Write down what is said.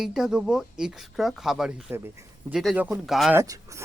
এইটা দেবো এক্সট্রা খাবার হিসেবে, যেটা যখন গাছ।